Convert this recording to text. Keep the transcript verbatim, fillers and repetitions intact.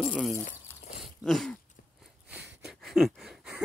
J'en ai.